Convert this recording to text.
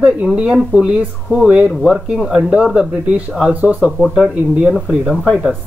The Indian police who were working under the British also supported Indian freedom fighters.